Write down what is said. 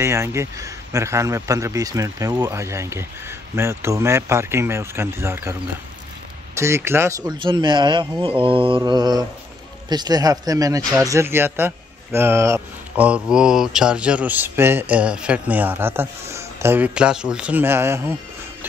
आएंगे, मेरे ख़्याल में 15-20 मिनट में वो आ जाएंगे। मैं पार्किंग में उसका इंतज़ार करूँगा। अच्छा जी, क्लास उल्सन में आया हूँ और पिछले हफ्ते मैंने चार्जर लिया था और वो चार्जर उस पर फिट नहीं आ रहा था, तो अभी क्लास उल्सन में आया हूँ। तो।